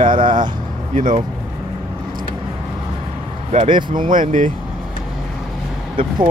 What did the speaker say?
That, you know, that if and when the